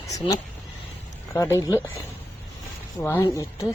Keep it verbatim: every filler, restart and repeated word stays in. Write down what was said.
கடையில் வாங்கிட்டு.